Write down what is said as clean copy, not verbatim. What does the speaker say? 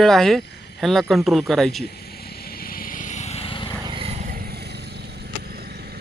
आहे ह्यांना कंट्रोल करायची.